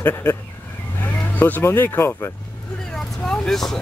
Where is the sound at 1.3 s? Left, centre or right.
Left.